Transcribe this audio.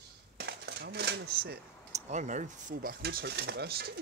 How am I going to sit? I don't know, fall backwards, hope for the best.